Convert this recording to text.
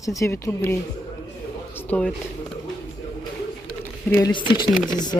9 рублей стоит. Реалистичный дизайн.